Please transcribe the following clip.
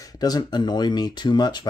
It doesn't annoy me too much, but